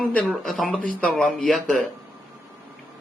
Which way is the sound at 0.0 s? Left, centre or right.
Centre.